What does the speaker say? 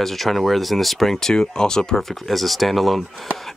Guys are trying to wear this in the spring too. Also perfect as a standalone.